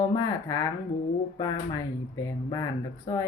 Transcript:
มาถางบูป่าไม้แปลงบ้านดอกซอย